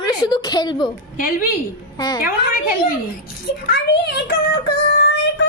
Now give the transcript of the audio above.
আমরা শুধু খেলবো। খেলবি? হ্যাঁ। কেমন করে খেলবি? আমি।